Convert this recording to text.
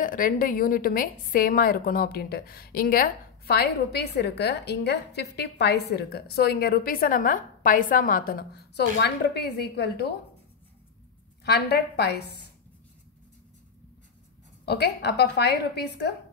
ரெண்டு யூனிட்டுமே சேமாக இருக்கணும் அப்படின்ட்டு. இங்கே 5 ருபீஸ் இருக்குது, இங்கே 50 பைஸ் இருக்குது. ஸோ இங்கே ருபீஸை நம்ம பைஸாக மாற்றணும். So 1 rupee is equal to 100 paise. Okay, அப்போ 5 ருபீஸ்க்கு